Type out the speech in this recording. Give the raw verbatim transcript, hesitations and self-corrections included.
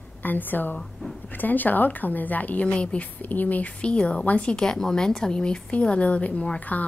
And so the potential outcome is that you may be, you may feel, once you get momentum, you may feel a little bit more calm.